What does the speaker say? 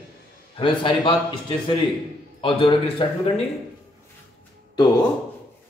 हमें सारी बात स्टेशनरी ऑब्जर्वर के रिस्पेक्ट में करनी है। तो।